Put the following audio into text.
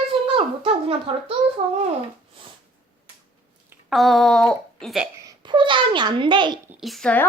생각을 못하고 그냥 바로 뜯어서 이제 포장이 안 돼 있어요.